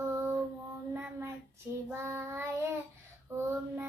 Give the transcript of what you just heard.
ஓம் ஓம் நம சிவாய, ஓம்.